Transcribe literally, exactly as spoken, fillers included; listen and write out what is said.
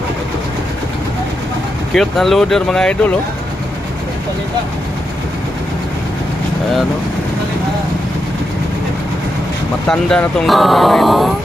Cute na loader mga idol, oh. Ayan, oh. Matanda na tong loader na ito.